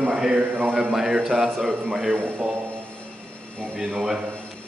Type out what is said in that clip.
My hair, I don't have my hair tie, so hopefully my hair won't fall. Won't be in the way.